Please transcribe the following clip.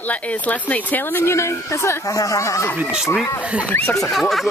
Is last night telling you now, is it? I've been to sleep. 6 o'clock.